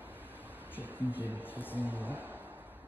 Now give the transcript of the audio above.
Check things able to.